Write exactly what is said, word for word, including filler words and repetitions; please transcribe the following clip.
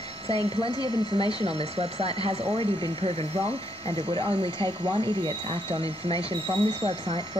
Saying plenty of information on this website has already been proven wrong and it would only take one idiot to act on information from this website for